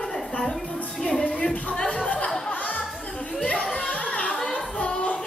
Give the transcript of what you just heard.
나영이 너 죽여. 이거 다 아, 진짜 누구야? 다 들렸어.